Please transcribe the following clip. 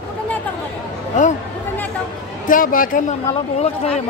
हं? त्या बायकांना मला ओळख नाही.